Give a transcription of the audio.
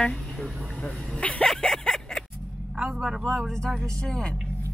I was about to vlog with this dark as shit.